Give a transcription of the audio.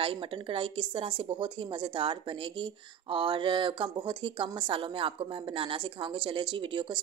Mutton कढ़ाई किस तरह से बहुत ही मज़ेदार बनेगी और बहुत ही कम मसालों में आपको मैं बनाना सिखाऊंगी। चले जी वीडियो को।